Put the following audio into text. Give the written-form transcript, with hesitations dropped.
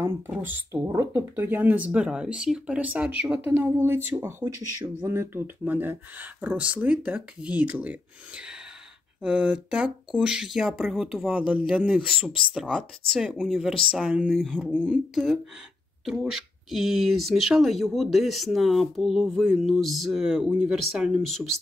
Просторо, тобто я не збираюсь їх пересаджувати на вулицю, а хочу, щоб вони тут в мене росли та квітли. Також я приготувала для них субстрат, це універсальний ґрунт, трошки, і змішала його десь на половину з універсальним субстратом.